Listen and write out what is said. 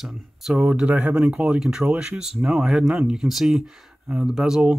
So did I have any quality control issues? No, I had none. You can see the bezel.